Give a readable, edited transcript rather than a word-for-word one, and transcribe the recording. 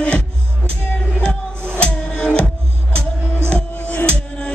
Weird mouth and I'm unclothed and I.